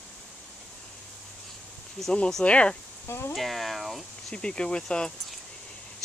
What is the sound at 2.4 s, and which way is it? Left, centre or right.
Speech, left.